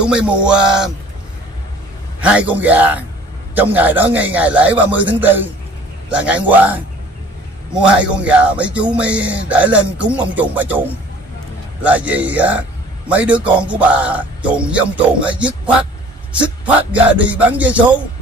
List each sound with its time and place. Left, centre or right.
0.0 s speech: centre
2.1 s a man's voice: centre